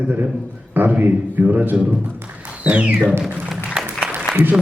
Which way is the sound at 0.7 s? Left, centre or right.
Right.